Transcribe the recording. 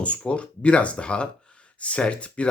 Trabzonspor biraz daha sert, biraz